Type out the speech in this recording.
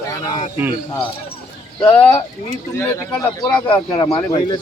हा. तर मी तुमच्या तिकडला पुरा करा मला माहिती.